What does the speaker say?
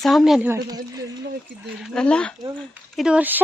ಸಾಮ್ಯಾನೆ ಅಲ್ಲ, ಇದು ವರ್ಷ.